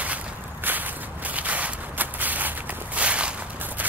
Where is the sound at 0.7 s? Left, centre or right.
Right.